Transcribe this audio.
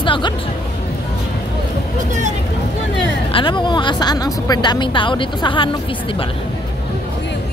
Not good. Alam mo kung saan ang super daming tao dito sa Hano Festival?